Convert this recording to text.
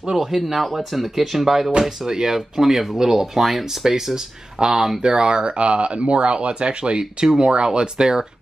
Little hidden outlets in the kitchen, by the way, so that you have plenty of little appliance spaces. There are more outlets, actually two more outlets there.